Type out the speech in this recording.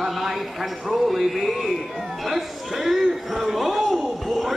Tonight can truly be. Let's say hello, boys.